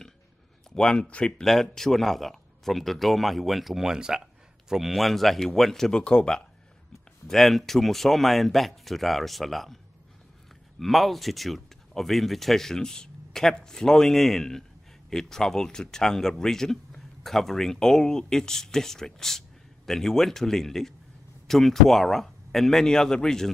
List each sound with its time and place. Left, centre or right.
0.7 s speech: centre
1.4 s speech: centre
7.2 s speech: centre
10.8 s speech: centre